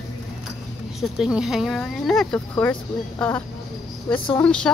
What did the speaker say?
Here's the thing you hang around your neck, of course, with a whistle and shot.